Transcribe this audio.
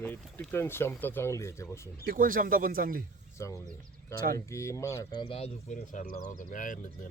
Thicken क्षमता चांगली आहे याच्यापासून. टिकवण क्षमता पण चांगली. चांगली, कारण की मा कांदा आजपर्यंत साडला नव्हता, मी आयर्नीत नाही.